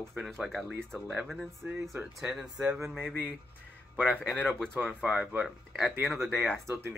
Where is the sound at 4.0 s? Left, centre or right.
Centre.